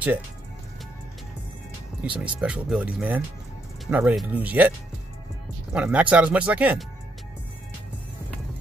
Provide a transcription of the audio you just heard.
Yet. Use some of these special abilities, man. I'm not ready to lose yet. I want to max out as much as I can.